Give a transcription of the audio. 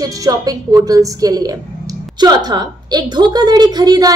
Shopping portals के लिए। चौथा, एक धोखाधड़ी खरीदारी।